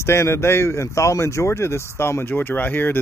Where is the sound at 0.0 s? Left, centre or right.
Left.